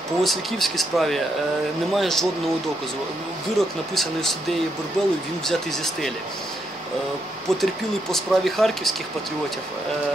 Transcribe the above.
По Васильківській справі немає жодного доказу. Вирок, написаний суддею Бурбелою, він взятий зі стелі. Потерпілий по справі харківських патріотів.